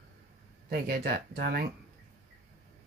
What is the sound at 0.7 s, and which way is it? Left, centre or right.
Speech, right.